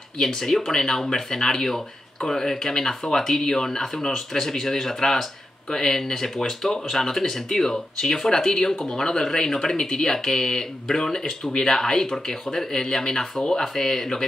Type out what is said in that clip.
¿Y en serio ponen a un mercenario que amenazó a Tyrion hace unos 3 episodios atrás en ese puesto? O sea, no tiene sentido. Si yo fuera Tyrion, como mano del rey, no permitiría que Bronn estuviera ahí, porque, joder, le amenazó hace lo que